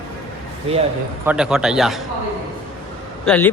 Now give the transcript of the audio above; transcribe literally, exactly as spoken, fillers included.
ગયા છે ખોટે ખોટા ગયા. એટલે.